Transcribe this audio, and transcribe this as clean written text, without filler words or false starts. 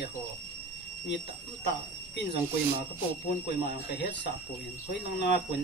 Ho mi tam ta pin jong koima ka po pun koima jong ka het sa po in hoi nang na pun.